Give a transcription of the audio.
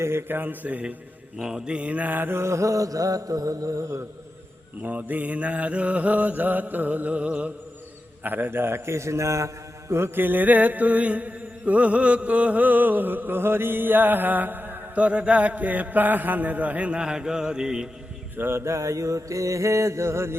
কানছে মদিনার যত লোক, মদিনার যত লোক। আর ডাকিস না কোকিল রে তুই কুহু কুহু করিয়া, তোর ডাকে প্রাণ রহে না গরি সদায়ুতে জলি।